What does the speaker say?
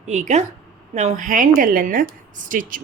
ಈಗ ನಾವು ಹ್ಯಾಂಡಲನ್ನು ಸ್ಟಿಚ್.